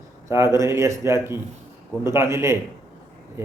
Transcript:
സാഗർ ഏലിയാസ് ജാക്കി. കൊണ്ടു കളഞ്ഞില്ലേ?